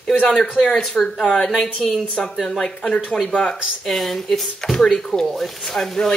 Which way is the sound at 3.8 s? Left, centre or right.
Centre.